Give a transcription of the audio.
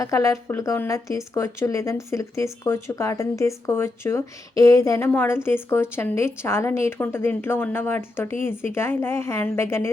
కలర్ఫుల్గా ఉన్న తీసుకోవచ్చు, లేదంటే సిల్క్ తీసుకోవచ్చు, కాటన్ తీసుకోవచ్చు, ఏదైనా మోడల్ తీసుకోవచ్చు అండి. చాలా నీట్గా ఉంటుంది. ఇంట్లో ఉన్న వాటితోటి ఈజీగా ఇలా హ్యాండ్ బ్యాగ్ అనేది.